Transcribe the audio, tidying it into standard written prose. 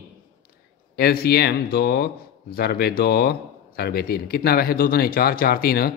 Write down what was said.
LCM 2 ज़रबे 2 ज़रबे 3 कितना आता है? 2 2 4 4 3।